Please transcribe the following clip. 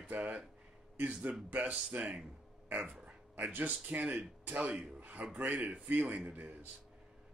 That is the best thing ever. I just can't tell you how great a feeling it is.